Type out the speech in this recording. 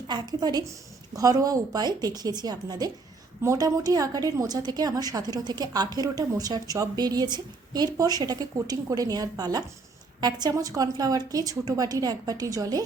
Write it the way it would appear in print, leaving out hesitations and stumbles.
একেবারে ঘরোয়া উপায়ে দেখিয়েছি আপনাদের। মোটামুটি আকারের মোচা থেকে আমার 17 থেকে 18টা মোচার চপ বেরিয়েছে। এরপর সেটাকে কোটিং করে নেওয়ার পালা। 1 চামচ কর্নফ্লাওয়ারকে ছোটো বাটির 1 বাটি জলে।